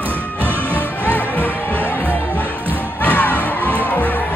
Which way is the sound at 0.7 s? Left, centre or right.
Right.